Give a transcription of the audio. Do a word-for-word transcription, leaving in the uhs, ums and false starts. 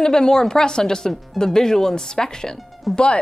Have been more impressed on just the, the visual inspection. But